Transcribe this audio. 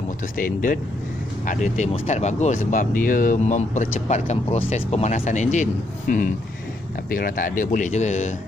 Motor standard ada thermostat bagus sebab dia mempercepatkan proses pemanasan enjin. Tapi kalau tak ada boleh juga.